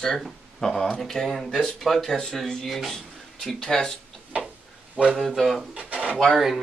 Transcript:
Uh-huh. Okay, and this plug tester is used to test whether the wiring